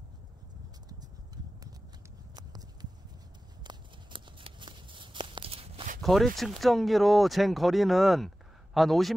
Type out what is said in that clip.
거리 측정기로 잰 거리는 한 50.